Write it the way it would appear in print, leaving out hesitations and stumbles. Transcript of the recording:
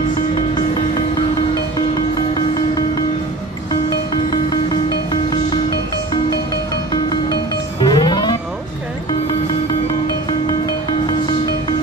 Okay.